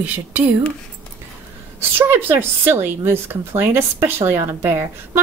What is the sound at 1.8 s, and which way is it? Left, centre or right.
Speech, right.